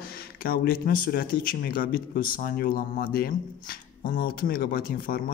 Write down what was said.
Qəbul etmə sürəti 2 megabit böl saniyə olan modem 16 meqabayt informasiya.